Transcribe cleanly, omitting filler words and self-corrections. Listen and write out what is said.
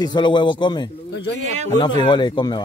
Y solo huevo come. Ah, no, frijoles come, va.